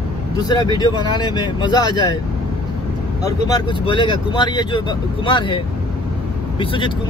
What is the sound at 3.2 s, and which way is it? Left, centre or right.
Speech, centre.